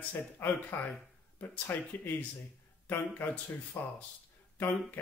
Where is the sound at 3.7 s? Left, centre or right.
Left.